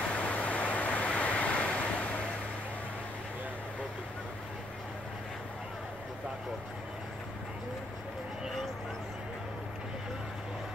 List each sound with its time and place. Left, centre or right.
0.0 s vehicle: centre